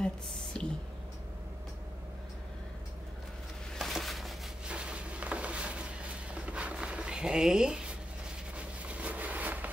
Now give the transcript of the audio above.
Let's see. Okay.